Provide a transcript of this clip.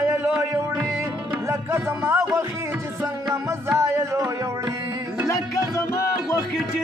یوړي، لکه زما غوښې چې څنګه مزایلو یوړي، لکه زما غوښې چې.